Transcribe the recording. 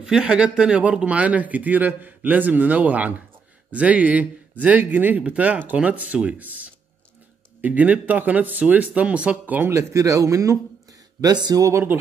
في حاجات تانية برضو معانا كتيرة لازم ننوه عنها، زي إيه؟ زي الجنيه بتاع قناة السويس. الجنيه بتاع قناة السويس تم صك عملة كتيرة قوي منه، بس هو برضو.